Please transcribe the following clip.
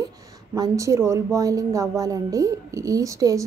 మంచి role boiling అవ్వాలండి. ఈ స్టేజ్.